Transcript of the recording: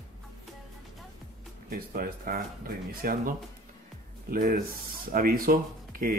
Listo, ahí está reiniciando. Les aviso que